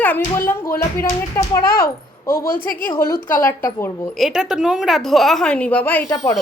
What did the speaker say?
আমি বললাম গোলাপি রঙেরটা পরাও, ও বলছে কি হলুদ কালারটা পরবো। এটা তো নোংরা, ধোয়া হয়নি বাবা, এটা পরো।